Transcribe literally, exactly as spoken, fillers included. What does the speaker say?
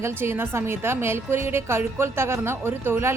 ചെയ്യുന്ന സമയത്ത് മേൽക്കൂരയുടെ കഴുക്കോൽ തകർന്ന് ഒരു തൊഴിലാളി.